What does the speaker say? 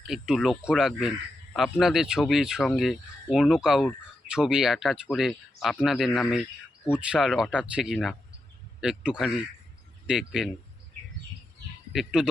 একটু লক্ষ্য রাখবেন, আপনাদের ছবির সঙ্গে অন্য কারুর ছবি অ্যাটাচ করে আপনাদের নামে কুৎসা রটাচ্ছে কি না একটুখানি দেখবেন একটু।